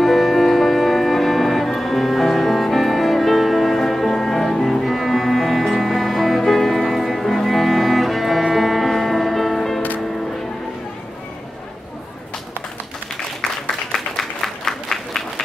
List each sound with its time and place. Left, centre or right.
0.0 s music: centre
13.9 s applause: centre